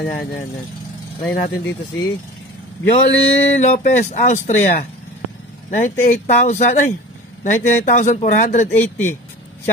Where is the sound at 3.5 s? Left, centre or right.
Left.